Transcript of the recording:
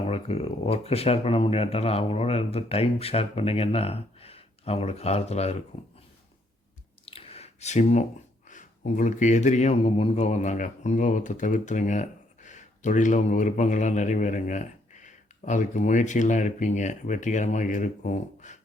அவங்களுக்கு ஒர்க்கை ஷேர் பண்ண முடியாட்டாலும் அவங்களோட இருந்து டைம் ஷேர் பண்ணிங்கன்னா அவங்களுக்கு ஆறுதலாக இருக்கும். சிம்மம், உங்களுக்கு எதிரியே உங்கள் முன்கோபம் தாங்க. முன்கோபத்தை தவிர்த்துருங்க. தொழிலில் உங்கள் விருப்பங்கள்லாம் நிறைவேறுங்க. அதுக்கு முயற்சியெல்லாம் எடுப்பீங்க, வெற்றிகரமாக இருக்கும்.